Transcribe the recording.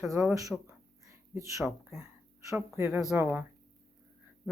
Залишок від шапки. Шапку я в'язала.